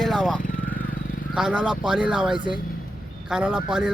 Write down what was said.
लावा, कानाला पाणी लावायचे, कानाला पाणी.